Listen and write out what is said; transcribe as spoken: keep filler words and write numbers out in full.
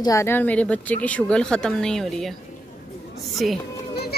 जा रहे हैं और मेरे बच्चे की शुगर ख़त्म नहीं हो रही है। सी।